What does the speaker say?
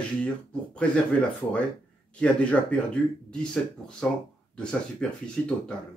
Agir pour préserver la forêt qui a déjà perdu 17% de sa superficie totale.